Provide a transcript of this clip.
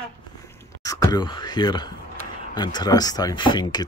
Screw here and rest, I think it.